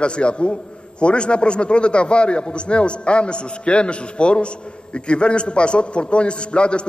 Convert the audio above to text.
Εργασιακού, χωρίς να προσμετρώνται τα βάρη από τους νέους άμεσους και έμεσους φόρους, η κυβέρνηση του ΠΑΣΟΚ φορτώνει στις πλάτες του.